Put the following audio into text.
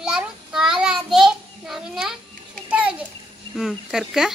எல்லாரும் ஆறாதே நவீன சுட்டாது. கற்க.